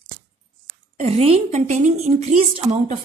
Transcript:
Rain containing increased amount of